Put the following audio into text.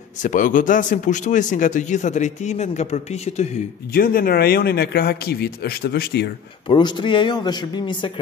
Se po e godasin pushtuesin nga të gjitha drejtimet nga përpiqet të hyjë. Gjendja në rajonin e Krahakivit është e vështirë, por ushtria jonë dhe shërbimi sekret.